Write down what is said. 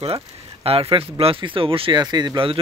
করা। আর friends, blouse piece তো অবশ্যই আছে, এই যে ব্লাউজের।